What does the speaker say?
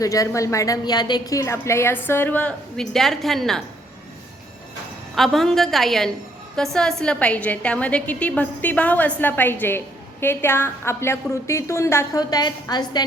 Gajarmal madam या देखील आपल्या या सर्व विद्यार्थ्यांना अभंग गायन कसं असलं पाहिजे, त्यामध्ये किती भक्तिभाव असला पाहिजे, हे त्या आपल्या कृतीतून दाखवत आहेत. आज.